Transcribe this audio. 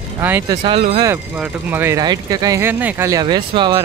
અહીં તો ચાલુ હે, ટૂંકમાં કઈ રાઈડ કે કઈ હે નહીં, ખાલી આ વેસવા વાળા.